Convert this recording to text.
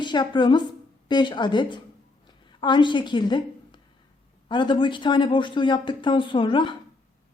Yaprağımız 5 adet. Aynı şekilde arada bu iki tane boşluğu yaptıktan sonra.